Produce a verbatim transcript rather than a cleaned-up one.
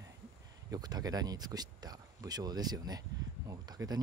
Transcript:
よく武田に尽くした武将ですよね。もう武田に。